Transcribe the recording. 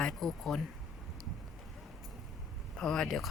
ผู้คน เพราะว่าเดี๋ยว